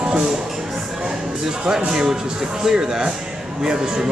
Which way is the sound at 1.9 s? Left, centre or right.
Centre.